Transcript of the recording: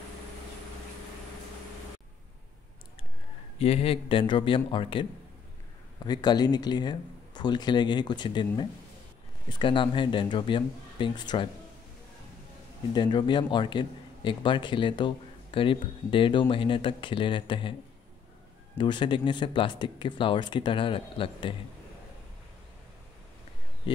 यह है एक डेंड्रोबियम ऑर्किड, अभी कली निकली है, फूल खिलेंगे ही कुछ दिन में। इसका नाम है Dendrobium pink stripe. Dendrobium orchid एक बार खिले तो करीब 1.5-2 महीने तक खिले रहते हैं। दूर से देखने से प्लास्टिक के फ्लावर्स की तरह लगते हैं। ये।